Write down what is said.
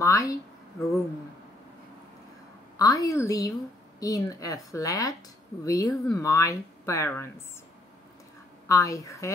My room. I live in a flat with my parents. I